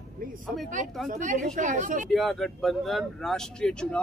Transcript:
हम एक लोकतांत्रिक देश है। इंडिया गठबंधन राष्ट्रीय चुनाव।